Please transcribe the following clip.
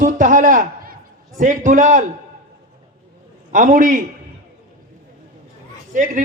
তাহালা, Sheikh Dulal আমুড়ি, Sheikh.